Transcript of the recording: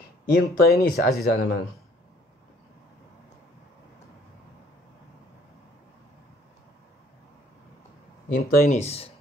این ط نیست عزیزان من، این ط نیست.